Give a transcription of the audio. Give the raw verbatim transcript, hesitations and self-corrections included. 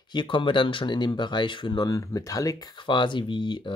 Hier kommen wir dann schon in den Bereich für Non-Metallic quasi, wie